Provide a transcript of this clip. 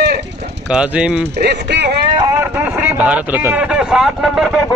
Kazim risky है। और दूसरी भारत रत्न जो 7 नंबर पे।